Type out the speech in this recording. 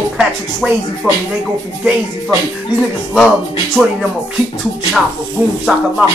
Patrick Swayze for me, they go fugazi for me. These niggas love me. Shorty them will keep two choppers. Boom shakalaka.